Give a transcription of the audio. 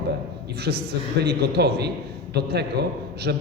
I wszyscy byli gotowi do tego, żeby.